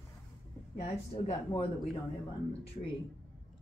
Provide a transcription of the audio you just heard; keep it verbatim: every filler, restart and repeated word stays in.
Yeah, I've still got more that we don't have on the tree.